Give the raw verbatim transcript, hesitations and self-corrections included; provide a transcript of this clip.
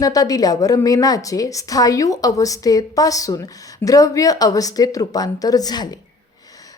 उष्णता दिल्यावर मेणाचे स्थायू अवस्थेपासून द्रव्य अवस्थेत रूपांतर झाले.